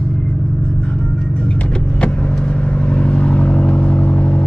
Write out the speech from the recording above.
(no speech)